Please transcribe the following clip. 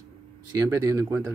Siempre teniendo en cuenta.